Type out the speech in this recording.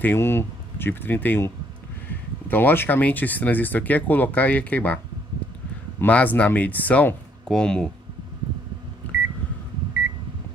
31, DIP 31. Então, logicamente, esse transistor aqui é colocar e é queimar. Mas na medição, como